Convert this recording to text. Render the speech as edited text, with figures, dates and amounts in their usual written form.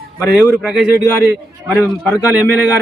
మరి రేవూరి ప్రకాష్ రెడ్డి గారి, మరి పరకాల ఎమ్మెల్యే గారి.